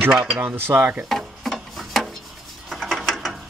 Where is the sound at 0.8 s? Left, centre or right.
Right.